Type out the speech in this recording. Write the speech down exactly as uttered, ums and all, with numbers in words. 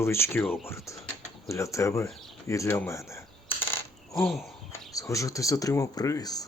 Невеличкий оберт. Для тебе і для мене. О, схоже, хтось отримав приз.